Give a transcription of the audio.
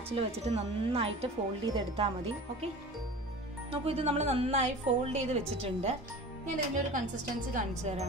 വെച്ചിട്ട് നന്നായിട്ട് ഫോൾഡ് ചെയ്തെടുത്താൽ മതി. ഓക്കെ, നോക്കൂ, ഇത് നമ്മൾ നന്നായി ഫോൾഡ് ചെയ്ത് വെച്ചിട്ടുണ്ട്. ഞാൻ ഇതിന്റെ ഒരു കൺസിസ്റ്റൻസി കാണിച്ചു തരാം.